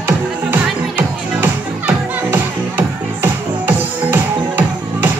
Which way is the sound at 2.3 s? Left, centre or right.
Right.